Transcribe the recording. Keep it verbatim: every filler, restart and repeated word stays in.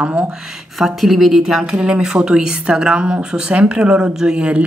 Amo, infatti li vedete anche nelle mie foto Instagram, uso sempre i loro gioielli.